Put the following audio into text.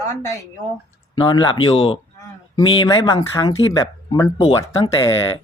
นอนได้อยู่ นอนหลับอยู่ มีไหมบางครั้งที่แบบมันปวดตั้งแต่